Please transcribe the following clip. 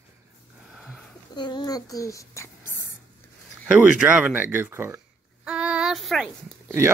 In the teacups. Who was driving that goof cart? Frank. Yeah.